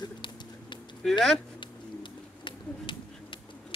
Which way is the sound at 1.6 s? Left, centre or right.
Left.